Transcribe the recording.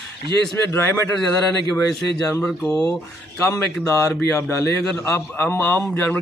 ये इसमें dry matter ज़्यादा रहने की वजह से जानवर को कम मिकदार भी आप डालें। अगर आप हम आम जानवर।